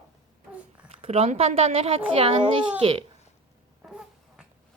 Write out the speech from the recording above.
그런 판단을 하지 않으시길.